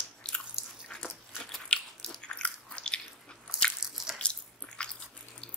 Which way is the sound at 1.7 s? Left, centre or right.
Centre.